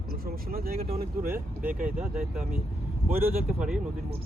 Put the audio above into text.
কোনো সমস্যা না, জায়গাটা অনেক দূরে, বেকায়দা যাইতে আমি বইরেও যেতে পারি নদীর মধ্যে।